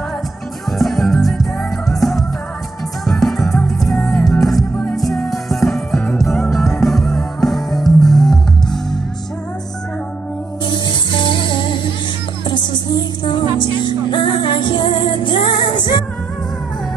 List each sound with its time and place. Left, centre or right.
0.7 s music: centre
10.6 s music: left
12.4 s music: left